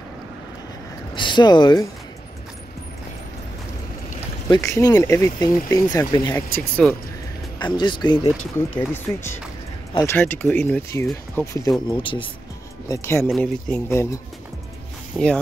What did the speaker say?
So we're cleaning and everything. Things have been hectic, so I'm just going there to go get a switch. I'll try to go in with you. Hopefully they'll notice the cam and everything then. Yeah.